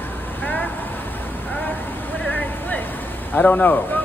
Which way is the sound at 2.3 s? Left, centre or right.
Left.